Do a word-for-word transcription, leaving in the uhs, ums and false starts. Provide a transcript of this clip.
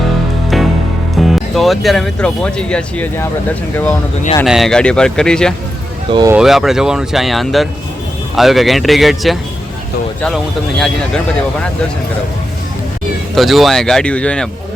તો અત્યારે મિત્રો પહોંચી ગયા છીએ જ્યાં આપણે દર્શન કરવાનું હતું ત્યાં, ને ગાડી પાર્ક કરી છે. તો હવે આપણે જવાનું છે અહીંયા અંદર. આવ્યો કંઈક એન્ટ્રી ગેટ છે. તો ચાલો, હું તમને ત્યાં જઈને ગણપતિ બાપાના દર્શન કરાવું. તો જુઓ, અહીંયા ગાડીઓ જોઈને.